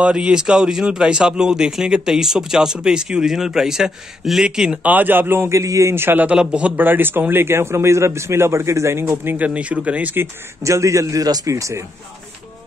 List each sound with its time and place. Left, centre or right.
0.0 s speech: centre
4.8 s speech: right
5.6 s a man's voice: right
5.9 s speech: right
6.2 s speech: centre
6.8 s speech: right
9.5 s speech: centre
10.6 s a man's voice: right
11.2 s speech: right
11.5 s a man's voice: right